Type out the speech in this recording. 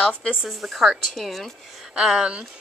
This is the cartoon.